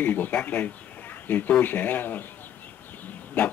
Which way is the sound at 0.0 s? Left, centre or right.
Left.